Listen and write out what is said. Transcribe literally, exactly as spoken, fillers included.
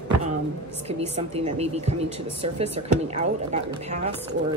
Um, this could be something that may be coming to the surface or coming out about your past or